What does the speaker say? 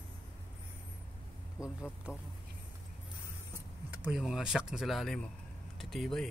Ford Raptor. Ito po yung mga shock na sa lalim oh. Titibay eh.